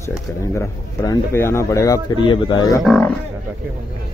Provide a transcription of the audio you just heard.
Check करें जरा, front पे आना पड़ेगा फिर ये बताएगा।